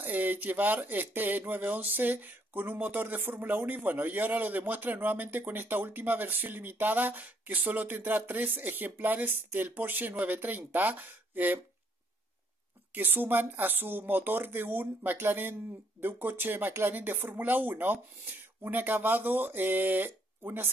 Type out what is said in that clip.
Llevar este 911 con un motor de Fórmula 1 y bueno, y ahora lo demuestra nuevamente con esta última versión limitada que solo tendrá 3 ejemplares del Porsche 930 que suman a su motor de un McLaren, de un coche McLaren de Fórmula 1, un acabado, una